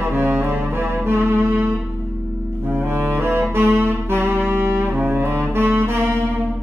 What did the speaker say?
(no speech)